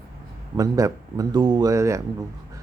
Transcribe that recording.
มันแบบมันดูอะไรเนี่ยมันดู